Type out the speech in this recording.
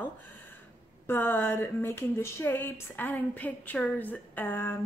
But making the shapes, adding pictures,